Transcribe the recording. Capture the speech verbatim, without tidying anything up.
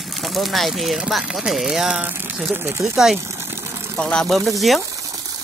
Còn bơm này thì các bạn có thể uh, sử dụng để tưới cây hoặc là bơm nước giếng.